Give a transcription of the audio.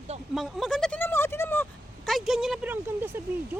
Maganda, tinan mo, tinan mo. Kahit ganyan lang, pero ang ganda sa video.